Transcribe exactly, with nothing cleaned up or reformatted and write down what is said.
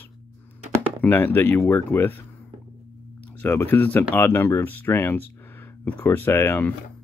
that you work with. So because it's an odd number of strands, of course I um.